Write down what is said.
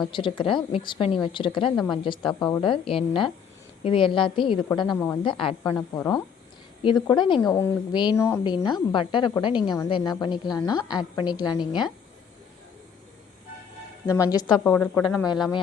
வச்சுருக்கிற மிக்ஸ் பண்ணி வச்சுருக்கிற அந்த மஞ்சிஸ்தா பவுடர், எண்ணெய், இது எல்லாத்தையும் இது கூட நம்ம வந்து ஆட் பண்ண போகிறோம். இது கூட நீங்கள் உங்களுக்கு வேணும் அப்படின்னா பட்டரை கூட நீங்கள் வந்து என்ன பண்ணிக்கலாம்னா ஆட் பண்ணிக்கலாம். நீங்கள் இந்த மஞ்சிஸ்தா பவுடர் கூட நம்ம எல்லாமே.